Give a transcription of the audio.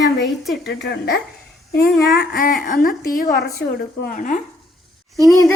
ഞാൻ വേവിച്ചിട്ടിട്ടുണ്ട്. ഇനി ഞാൻ ഒന്ന് തീ കുറച്ച് കൊടുക്കുവാണ്. ഇനി ഇത്